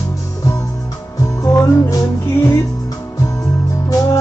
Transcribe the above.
คนอื่นคิด เพราะ